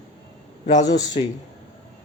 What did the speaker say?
Rajshri.